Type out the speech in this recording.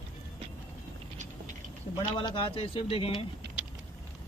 बड़ा वाला कांच है, इसे भी देखेंगे।